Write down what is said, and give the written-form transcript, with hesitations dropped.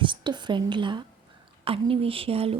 Best ఫ్రెండ్లా అన్ని విషయాలు.